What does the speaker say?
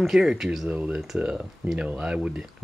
Characters, though, that, you know, I would